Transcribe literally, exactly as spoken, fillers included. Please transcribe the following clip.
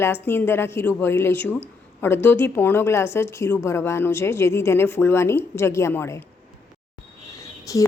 ગ્લાસની અંદર આ ખીરું ભરી લઈશું. અડધોથી પોણો ગ્લાસ જ ખીરું ભરવાનું છે, જેથી તેને ફૂલવાની જગ્યા મળે. ખીરું.